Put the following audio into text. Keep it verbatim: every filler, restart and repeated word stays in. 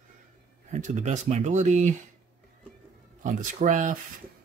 And to the best of my ability on this graph.